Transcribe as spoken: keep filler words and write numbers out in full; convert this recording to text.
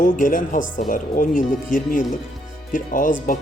Gelen hastalar on yıllık, yirmi yıllık bir ağız bakımı.